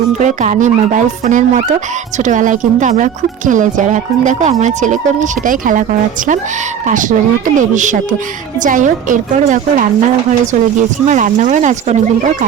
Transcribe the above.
করে কানে মোবাইল ফোনের মতো ছোটোবেলায় কিন্তু আমরা খুব খেলেছি। আর এখন দেখো আমার ছেলেকে আমি সেটাই খেলা করাচ্ছিলাম পাশের বাড়ির একটা বেবির সাথে। যাই হোক, এরপরে দেখো রান্নাঘরে চলে গিয়েছিলাম। আর রান্নাঘরে আজকে অনেকদিন পর।